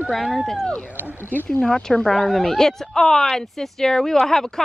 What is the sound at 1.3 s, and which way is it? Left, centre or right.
Speech, left.